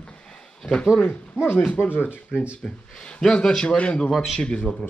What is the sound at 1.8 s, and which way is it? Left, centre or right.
Speech, left.